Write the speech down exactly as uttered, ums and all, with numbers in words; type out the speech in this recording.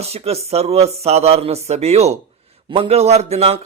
ವಾರ್ಷಿಕ ಸರ್ವಸಾಧಾರಣ ಸಭೆಯು ಮಂಗಳವಾರ ದಿನಾಂಕ.